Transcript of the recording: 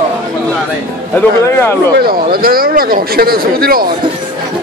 E dove devi Una coscia, sono di loro.